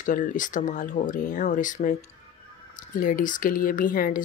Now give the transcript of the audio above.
कल इस्तेमाल हो रहे हैं और इसमें लेडीज़ के लिए भी हैं।